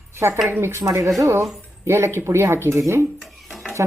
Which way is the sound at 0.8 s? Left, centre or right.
Right.